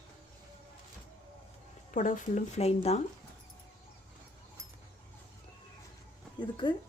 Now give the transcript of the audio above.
புடவை ஃபுல்லும் ப்ளைன் தான். இதுக்கு.